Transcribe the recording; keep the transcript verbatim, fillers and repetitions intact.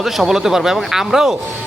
সফল হতে পারবো এবং আমরাও।